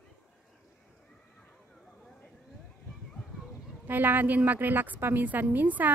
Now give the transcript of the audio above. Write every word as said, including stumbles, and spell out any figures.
Kailangan din mag-relax paminsan-minsan.